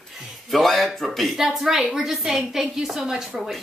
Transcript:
Philanthropy. That's right. We're just saying thank you so much for what